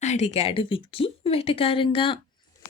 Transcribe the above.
అడిగాడు విక్కీ వెటకారంగా.